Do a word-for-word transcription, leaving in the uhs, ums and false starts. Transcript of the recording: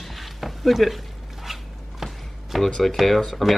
Look at. It looks like chaos. I mean,